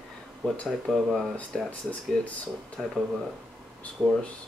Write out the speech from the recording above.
What type of stats this gets, what type of scores.